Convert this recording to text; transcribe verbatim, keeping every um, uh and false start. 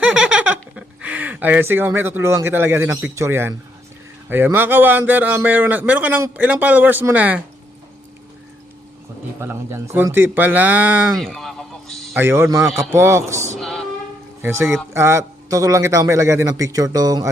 Ayun, sige mamaya tutulungan kita lagyan natin ng picture yan. Ayun, mga ka-wonder, ah, meron, na, meron ka ng ilang followers mo na? Kunti pa lang dyan, sir. Kunti pa lang. Ayun, mga kapoks. Ayun, sige, ah, tutulungan kita mamaya lagyan natin ng picture tong.